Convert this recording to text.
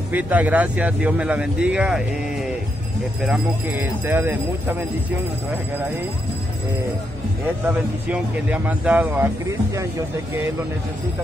Lupita, gracias, Dios me la bendiga. Esperamos que sea de mucha bendición. No se vaya a quedar ahí. Esta bendición que le ha mandado a Cristian, yo sé que él lo necesita.